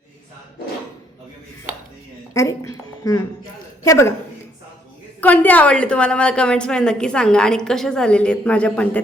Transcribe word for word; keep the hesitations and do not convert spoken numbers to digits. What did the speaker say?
अरे हम्म. हे बघा, कोणते आवडले तुम्हाला मला कमेंट्समध्ये नक्की सांगा आणि कसे झालेले आहेत माझ्या पणत्या.